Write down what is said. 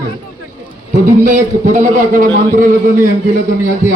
పొద్దున్నే పొదలకు అక్కడ మంత్రులతో ఎంపీలతో కలిసి.